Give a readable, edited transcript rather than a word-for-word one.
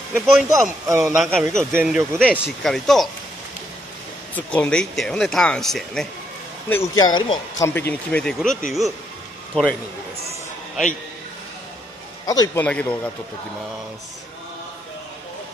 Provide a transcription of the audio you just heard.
で、ポイントは何回も言うけど、全力でしっかりと突っ込んでいって、ほんでターンしてね。で、浮き上がりも完璧に決めてくるっていうトレーニングです。はい。あと1本だけ動画撮っときます。